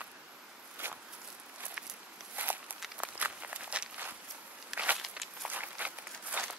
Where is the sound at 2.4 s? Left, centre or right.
Right.